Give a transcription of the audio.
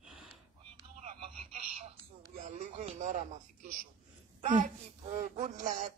So we are living in no ramification. Bye, people. Good night.